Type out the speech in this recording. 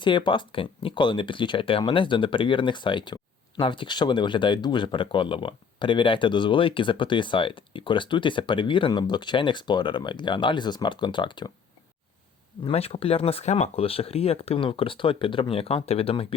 Цієї пастки ніколи не підключайте гаманець до неперевірених сайтів, навіть якщо вони виглядають дуже переконливо. Перевіряйте дозволи, які запитує сайт, і користуйтеся перевіреними блокчейн-експлорерами для аналізу смарт-контрактів. Не менш популярна схема, коли шахраї активно використовують підробні акаунти відомих.